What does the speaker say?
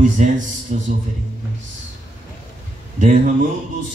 Estas oferendas, derramando.